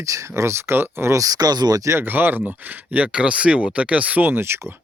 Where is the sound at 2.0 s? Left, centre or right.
Right.